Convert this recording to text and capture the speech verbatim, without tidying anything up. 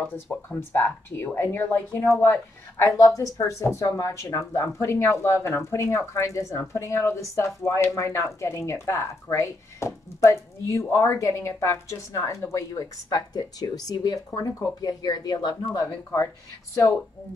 Is what comes back to you. And you're like, you know what? I love this person so much, and I'm, I'm putting out love, and I'm putting out kindness, and I'm putting out all this stuff. Why am I not getting it back, right? But you are getting it back, just not in the way you expect it to. See, we have Cornucopia here, the eleven eleven card. So